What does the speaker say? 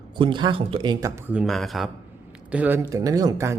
คุณค่าของตัวเองกลับคืนมาครับ ในเรื่องของการ